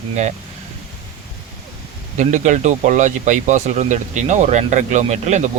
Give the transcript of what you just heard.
இருக்குங்க. திண்டுக்கல் டு பொள்ளாச்சி பைபாஸிலிருந்து எடுத்துட்டிங்கன்னா ஒரு 2.5 கிலோமீட்டரில் இந்த.